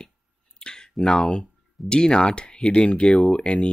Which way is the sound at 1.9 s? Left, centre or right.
Centre.